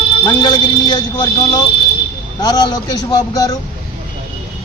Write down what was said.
మంగళగిరి నియోజకవర్గంలో నారా లోకేష్ బాబు గారు.